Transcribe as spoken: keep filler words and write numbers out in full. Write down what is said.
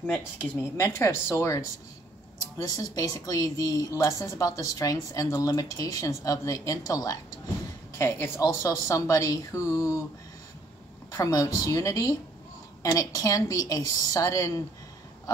Excuse me, Mentor of Swords. This is basically the lessons about the strengths and the limitations of the intellect. Okay, it's also somebody who promotes unity, and it can be a sudden